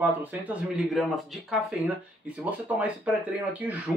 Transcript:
400 miligramas de cafeína. E se você tomar esse pré-treino aqui junto